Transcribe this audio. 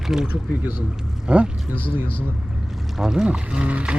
Oo, çok büyük yazılı. Ha? Yazılı yazılı. Harbi mi? Ha.